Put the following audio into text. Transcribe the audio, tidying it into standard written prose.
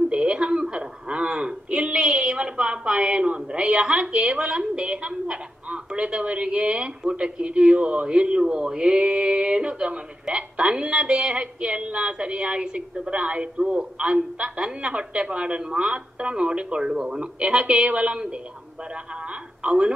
ದೇಹಂಭರಃ. ಇಲ್ಲಿ ಇವನ ಪಾಪ ಏನು ಅಂದ್ರೆ ಯಹ ಕೇವಲಂ ದೇಹಂಭರಃ, ಉಳಿದವರಿಗೆ ಊಟಕ್ಕಿದೆಯೋ ಇಲ್ವೋ ಏನು ಗಮನಿಸದೆ ತನ್ನ ದೇಹಕ್ಕೆ ಎಲ್ಲ ಸರಿಯಾಗಿ ಸಿಕ್ಕಿದ್ರೆ ಆಯ್ತು ಅಂತ ತನ್ನ ಹೊಟ್ಟೆಪಾಡನ್ನು ಮಾತ್ರ ನೋಡಿಕೊಳ್ಳುವವನು. ಯಹ ಕೇವಲಂ ದೇಹಂಬರಃ, ಅವನು.